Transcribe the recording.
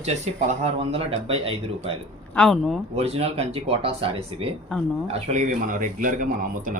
వచ్చేసి 1675 రూపాయలు. అవును. ఒరిజినల్ కంచి కోటా శారీస్ ఇవి. అవును. యాక్చువల్గా ఇవి మనం రెగ్యులర్ గా మనం అమ్ముతున్నాం.